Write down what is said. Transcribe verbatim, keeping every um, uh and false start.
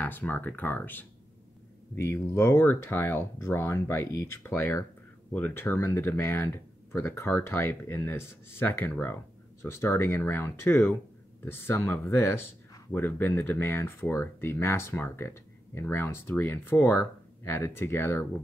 Mass market cars. The lower tile drawn by each player will determine the demand for the car type in this second row. So starting in round two, the sum of this would have been the demand for the mass market. In rounds three and four, added together will